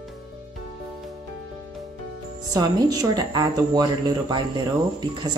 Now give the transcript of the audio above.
So I made sure to add the water little by little because